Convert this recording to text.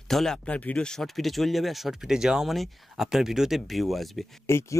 তাহলে আপনার video short ফিডে চলে যাবে, আর শর্ট ফিডে যাওয়া মানে আপনার ভিডিওতে ভিউ আসবে। এই।